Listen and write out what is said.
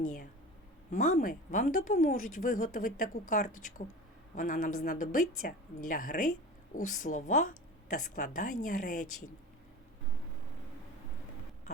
Мами вам допоможуть виготовити таку карточку. Вона нам знадобиться для гри у слова та складання речень.